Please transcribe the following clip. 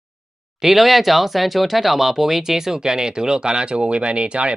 ဒီလုပ်ရပ်ကြောင့်ဆန်ချိုထက်တောင်မှပိုပြီးကျေးဇူးကန်းတဲ့သူလို့ဂါနာချိုကိုဝေဖန်နေကြတဲ့